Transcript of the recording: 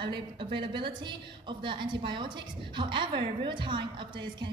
availability of the antibiotics. However, real-time updates can